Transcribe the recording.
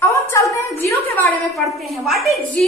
अब हम चलते हैं जीरो के बारे में पढ़ते हैं। What is zero?